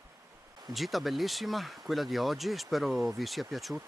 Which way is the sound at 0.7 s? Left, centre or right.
Centre.